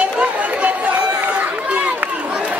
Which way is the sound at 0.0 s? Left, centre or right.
Right.